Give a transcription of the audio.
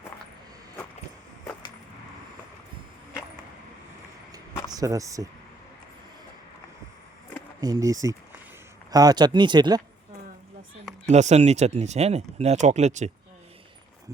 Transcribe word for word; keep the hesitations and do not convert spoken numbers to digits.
સરસ છે. દેશી, હા, ચટણી છે એટલે લસણની ચટણી છે, હે ને? અને આ ચોકલેટ છે.